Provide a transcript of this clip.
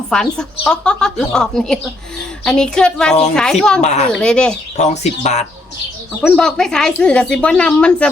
ฝันสะพอรอบนี้ อันนี้คิดว่าสิขายทองซื้อเลยเด้ ทอง 10 บาท เพิ่นบอกไปขายซื้อก็สิบ่นำมันซะ